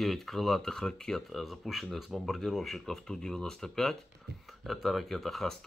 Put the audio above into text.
9 крылатых ракет, запущенных с бомбардировщиков Ту-95. Это ракета Х-100.